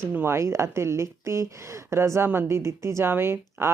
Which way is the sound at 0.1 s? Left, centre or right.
Right.